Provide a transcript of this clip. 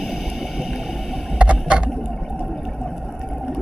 (no speech)